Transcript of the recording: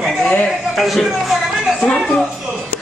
É.